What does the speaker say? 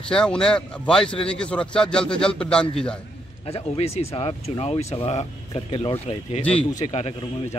हैं, उन्हें वाई श्रेणी की सुरक्षा जल्द से जल्द प्रदान की जाए। अच्छा, ओवैसी साहब चुनावी सभा करके लौट रहे थे और दूसरे कार्यक्रमों में जा।